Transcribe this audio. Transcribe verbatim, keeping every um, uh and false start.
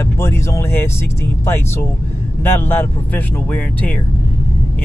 But he's only had sixteen fights, so not a lot of professional wear and tear.